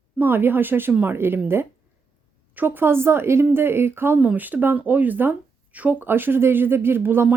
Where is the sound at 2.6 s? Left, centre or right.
Right.